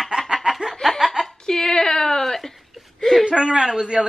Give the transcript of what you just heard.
Cute. Turn around, it was the other.